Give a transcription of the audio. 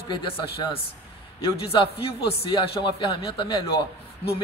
Perder essa chance. Eu desafio você a achar uma ferramenta melhor no